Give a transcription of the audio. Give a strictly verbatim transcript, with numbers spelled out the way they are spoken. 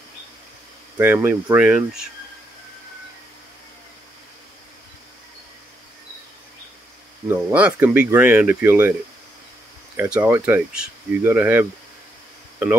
Family and friends. You know, life can be grand if you let it. That's all it takes. You gotta have an